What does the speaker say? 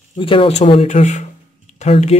We can also monitor third gate.